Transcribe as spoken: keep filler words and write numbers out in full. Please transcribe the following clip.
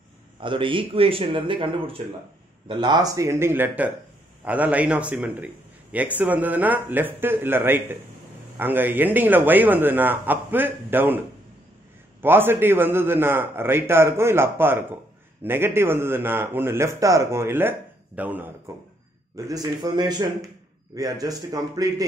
அதோட ஈக்குவேஷன்ல இருந்தே கண்டுபிடிச்சிடலாம். The last ending letter, அதான் line of symmetry. X வந்ததுன்னா லெஃப்ட் இல்ல ரைட்டு, அங்க எண்டிங்ல ஒய் வந்ததுன்னா அப்பு டவுனு. பாசிட்டிவ் வந்ததுன்னா ரைட்டா இருக்கும் இல்ல அப்பா இருக்கும். நெகட்டிவ் வந்ததுன்னா ஒன்று லெஃப்டா இருக்கும் இல்ல டவுனா இருக்கும். With this information we are just completing.